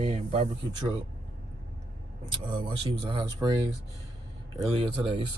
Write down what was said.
Barbecue truck while she was in Hot Springs earlier today.